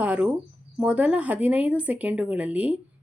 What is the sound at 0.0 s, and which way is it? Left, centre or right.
Speech, centre.